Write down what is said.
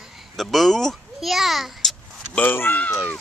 The boo? Yeah. Boo.